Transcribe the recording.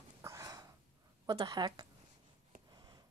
What the heck?